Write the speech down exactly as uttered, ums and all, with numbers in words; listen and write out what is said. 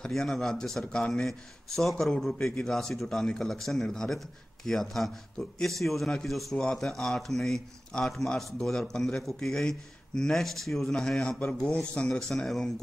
हरियाणा राज्य सरकार ने सौ करोड़ रुपए की राशि जुटाने का लक्ष्य निर्धारित किया था। तो इस योजना की जो शुरुआत है आठ मई आठ मार्च दो हज़ार पंद्रह को की गई। नेक्स्ट योजना है यहाँ पर गो संरक्षण एवं।